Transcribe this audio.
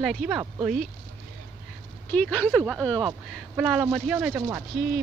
อะไรที่แบบ เอ้ย กี้ก็รู้สึกว่าแบบเวลาเรามาเที่ยวในจังหวัดที่